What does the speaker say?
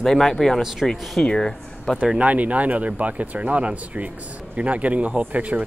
They might be on a streak here, but their 99 other buckets are not on streaks. You're not getting the whole picture.